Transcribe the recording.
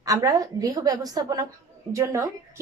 আমরা গৃহ ব্যবস্থাপনার জন্য।